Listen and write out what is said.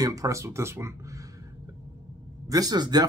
Impressed with this one. This is definitely